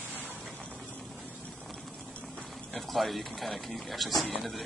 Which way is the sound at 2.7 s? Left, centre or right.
Centre.